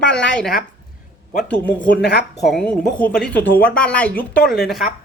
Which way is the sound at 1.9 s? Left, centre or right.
Left.